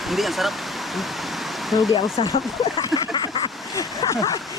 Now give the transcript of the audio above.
Hindi, ang sarap. Hindi ang sarap.